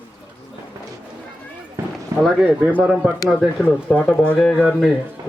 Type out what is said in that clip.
అలాగే భీమవరం పట్టణ అధ్యక్షులు తోట భోగయ్య గారిని.